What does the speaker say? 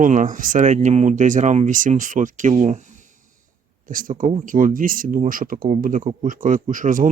Грона в середньому десь грам 800 кіло. Десь такого, кіло 200, думаю, що такого буде, коли кущ розгон.